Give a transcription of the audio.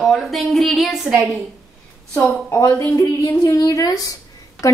All of the ingredients ready. So all the ingredients you need is